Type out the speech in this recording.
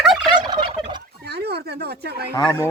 ഞാനും ഓർത്ത് എന്താ ഒച്ച. ആ.